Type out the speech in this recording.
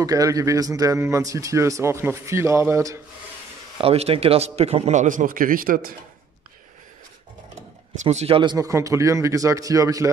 Geil gewesen, denn man sieht, hier ist auch noch viel Arbeit. Aber ich denke, das bekommt man alles noch gerichtet. Das muss ich alles noch kontrollieren. Wie gesagt, hier habe ich leider